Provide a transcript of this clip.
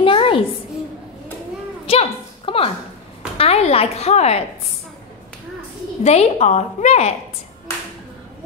Nice. Jump. Come on. I like hearts. They are red.